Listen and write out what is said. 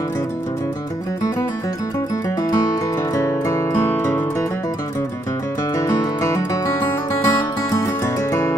(no speech)